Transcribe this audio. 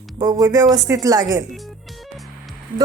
व्यवस्थित लागेल.